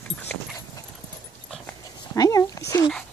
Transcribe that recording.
I know, I see.